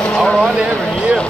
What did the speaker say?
I run every year.